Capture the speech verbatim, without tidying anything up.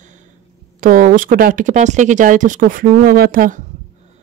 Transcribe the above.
तो उसको डॉक्टर के पास लेके जा रहे थे, उसको फ्लू हुआ था।